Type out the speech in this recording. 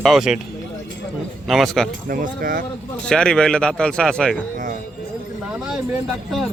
हो शेठ, नमस्कार. नमस्कार. शारी बैल दाताला सहा सहा आहे का? हा.